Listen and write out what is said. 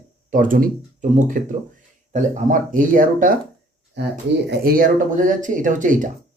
তর্জনী চৌম্বক ক্ষেত্র। তাহলে আমার এই অ্যারোটা, এই অ্যারোটা বোঝা যাচ্ছে, এটা হচ্ছে এইটা।